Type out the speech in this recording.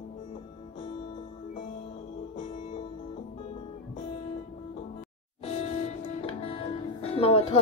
موادها.